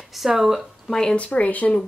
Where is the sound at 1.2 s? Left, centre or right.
Left.